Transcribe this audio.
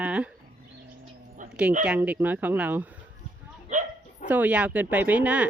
เก่งจังเด็กน้อยของเรา โซ่ยาวเกินไปไหมนะ?